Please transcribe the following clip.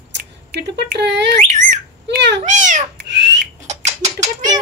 Mittu Puttu. Meow. Mittu Puttu.